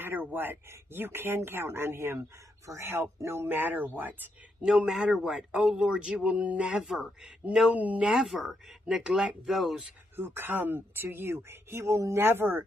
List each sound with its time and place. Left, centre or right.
0.0 s speech: right
4.6 s speech: centre
6.8 s speech: centre
7.7 s speech: right
8.1 s speech: centre
8.8 s speech: centre
10.1 s speech: right